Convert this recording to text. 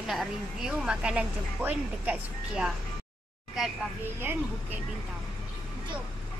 Nak review makanan Jepun dekat Sukiya. Dekat Pavilion Bukit Bintang. Jom.